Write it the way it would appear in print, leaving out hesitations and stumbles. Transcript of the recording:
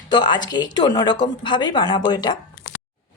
তো আজকে একটু অন্যরকমভাবেই বানাবো এটা।